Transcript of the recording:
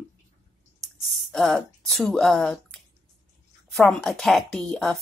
from a cacti.